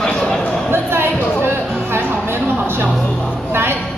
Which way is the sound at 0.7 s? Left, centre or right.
Right.